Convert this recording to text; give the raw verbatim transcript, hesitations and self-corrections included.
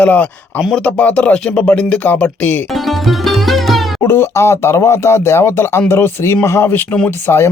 అమృత పాత్ర రక్షింపబడింది కాబట్టి. ఇప్పుడు ఆ తర్వాత దేవతలు అందరూ శ్రీ మహావిష్ణుమూర్తి సాయం.